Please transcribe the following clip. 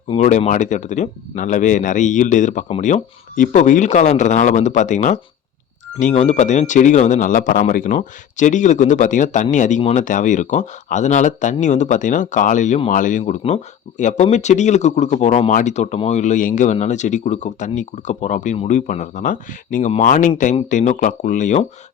உங்களுடைய மாடி தோட்டத்துலையும் நல்லாவே நிறைய ஈல்டு எதிர்பார்க்க முடியும். இப்போ வெயில் காலன்றதுனால வந்து பார்த்திங்கன்னா நீங்கள் வந்து பார்த்திங்கன்னா செடிகளை வந்து நல்லா பராமரிக்கணும். செடிகளுக்கு வந்து பார்த்திங்கன்னா தண்ணி அதிகமான தேவை இருக்கும். அதனால தண்ணி வந்து பார்த்திங்கன்னா காலையிலையும் மாலையிலையும் கொடுக்கணும். எப்போவுமே செடிகளுக்கு கொடுக்க போகிறோம், மாடி தோட்டமோ இல்லை எங்கே வேணாலும் செடி கொடுக்க தண்ணி கொடுக்க போகிறோம் அப்படின்னு முடிவு பண்ணிருந்தோன்னா நீங்கள் மார்னிங் டைம் 10 o'clockகுள்ளேயும்.